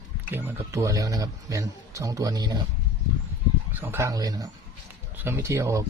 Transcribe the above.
แกะมากับตัวแล้วนะครับแหวนสองตัวนี้นะครับ สองข้างเลยนะครับ ส่วนวิธีเอาออก